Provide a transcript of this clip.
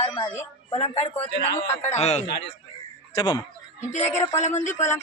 మాది పొలం కాడికి పోతున్నాము, అక్కడ చెప్పమ్మా. ఇంటి దగ్గర పొలం ఉంది, పొలం.